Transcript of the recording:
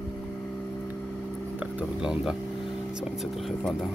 Tak to wygląda. Słońce trochę pada.